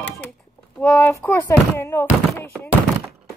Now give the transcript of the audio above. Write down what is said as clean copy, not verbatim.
Well, of course I get a notification.